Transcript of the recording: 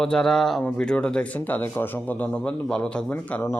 যারা আমার ভিডিওটা দেখছেন তাদেরকে অসংখ্য ধন্যবাদ। ভালো থাকবেন, কারণ।